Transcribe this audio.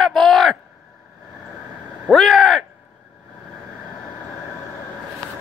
Boy? Where you at?